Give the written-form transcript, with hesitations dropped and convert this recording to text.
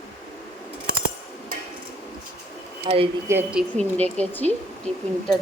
আর এদিকে টিফিন রেখেছি, টিফিনটা।